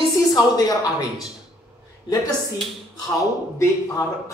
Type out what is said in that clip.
This is how they are arranged. Let us see how they are.